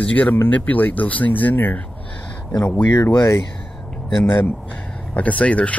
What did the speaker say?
You got to manipulate those things in there in a weird way. And then, like I say, they're